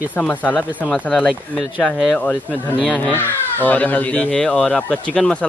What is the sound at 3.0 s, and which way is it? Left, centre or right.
Speech, left.